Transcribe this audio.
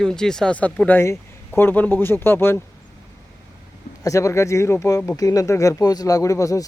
उंची 6-7 फूट आहे. खोड पण बघू शकतो आपण. अशा प्रकारची ही रोपं बुकिंगनंतर घरपोच लागवडीपासून.